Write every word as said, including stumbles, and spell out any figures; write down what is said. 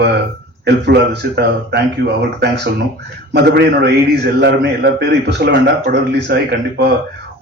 ஹெல்ப்ஃபுல்லாக இருந்துச்சு. Thank you, அவருக்கு thanks சொல்லணும். மற்றபடி என்னோட ஏடிஸ் எல்லாருமே, எல்லா பேரும் இப்போ சொல்ல வேண்டாம். படம் ரிலீஸ் ஆகி கண்டிப்பாக.